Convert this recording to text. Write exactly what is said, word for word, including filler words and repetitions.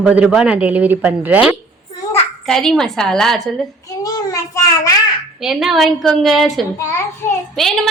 ஐம்பது ரூபாய் நான் டெலிவரி பண்ணுறேன். கறி மசாலா சொல்லு. மசாலா. என்ன வாங்கிக்கோங்க சொல்லு. வேணுமா?